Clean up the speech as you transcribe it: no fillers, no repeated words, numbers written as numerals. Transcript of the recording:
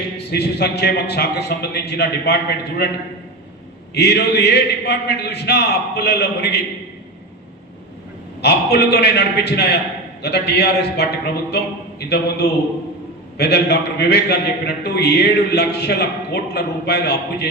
శిశు సంక్షేమ శాఖకు సంబంధించిన డిపార్ట్మెంట్ చూడండి. ఈరోజు ఏ డిపార్ట్మెంట్ చూసినా అప్పులలో మునిగి అప్పులతోనే నడిపించిన గత టీఆర్ఎస్ పార్టీ ప్రభుత్వం, ఇంతకుముందు పెద్దలు డాక్టర్ వివేక్ గారు చెప్పినట్టు 7 లక్షల కోట్ల రూపాయలు అప్పు చేసి.